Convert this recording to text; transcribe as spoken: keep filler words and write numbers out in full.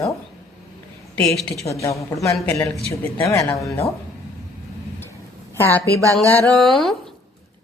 Taste చూద్దాం. ఇప్పుడు మన పిల్లలకి చూపిద్దాం ఎలా ఉందో. హ్యాపీ బంగారం.